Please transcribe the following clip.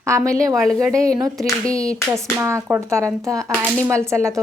ಆಮೇಲೆ ಒಳಗಡೆ ಏನೋ 3D ಚಸ್ಮಾ ಕೊಡ್ತಾರಂತ, ಆನಿಮಲ್ಸ್ ಎಲ್ಲ.